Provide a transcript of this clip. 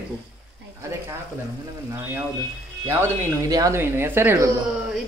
ಅದಕ್ಕೆ ಹಾಕುದಲ್ಲ. ಯಾವುದು ಯಾವುದು ಮೀನು ಇದು? ಯಾವುದು ಮೀನು ಹೆಸರು ಹೇಳ್ಬೇಕು.